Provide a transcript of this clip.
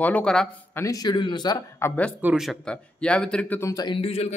Follow करा आणि शेड्यूलनुसार अभ्यास करू शकता. या व्यतिरिक्त तुमचा इंडिव्हिज्युअल.